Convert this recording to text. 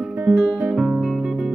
(no speech)